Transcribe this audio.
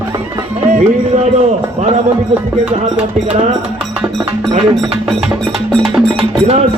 वीर जाधव, बारामती कुस्ती केंद्र, हात वरती करा. आणि विलास.